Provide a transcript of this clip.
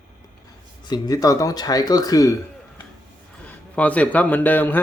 สิ่งที่เราต้องใช้ก็คือ forceps ครับเหมือนเดิมฮะ